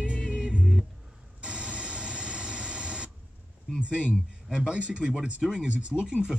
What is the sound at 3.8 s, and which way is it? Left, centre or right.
Speech, right.